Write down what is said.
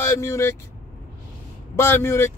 Bayern Munich. Bayern Munich.